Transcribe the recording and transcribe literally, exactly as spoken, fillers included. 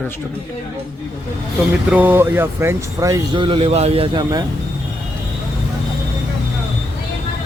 Restaurant. તો મિત્રો, અહીંયા ફ્રેન્ચ ફ્રાઈઝ જોઈ લો, લેવા આવ્યા છે અમે.